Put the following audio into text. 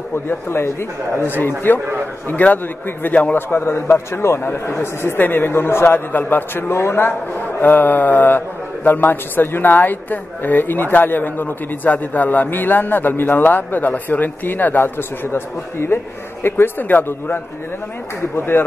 Di atleti, ad esempio, in grado di, qui vediamo la squadra del Barcellona, perché questi sistemi vengono usati dal Barcellona, dal Manchester United, in Italia vengono utilizzati dalla Milan, dal Milan Lab, dalla Fiorentina e da altre società sportive, e questo è in grado durante gli allenamenti di poter